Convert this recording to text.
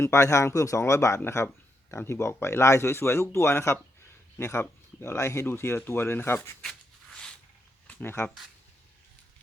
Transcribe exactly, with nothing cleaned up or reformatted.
ปลายทางเพิ่ม สองร้อย บาทนะครับ ตามที่บอกไปลายสวยๆทุกตัวนะครับ เนี่ยครับเดี๋ยวไล่ให้ดูทีละตัวเลยนะครับ นะครับ